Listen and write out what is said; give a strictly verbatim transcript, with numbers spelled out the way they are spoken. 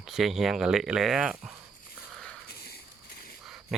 เชียงเฮียงก็เละแล้ว